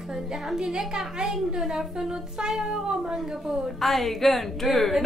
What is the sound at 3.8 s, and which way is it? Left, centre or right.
A woman's voice, centre.